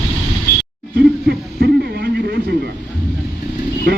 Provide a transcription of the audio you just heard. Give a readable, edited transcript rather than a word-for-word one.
திரும்ப வாங்கிடுவோம்னு சொல்றாங்க.